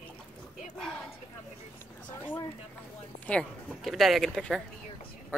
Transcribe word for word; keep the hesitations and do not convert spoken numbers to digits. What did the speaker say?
It went on to become the group's first number one Here, give it Daddy. I get a picture.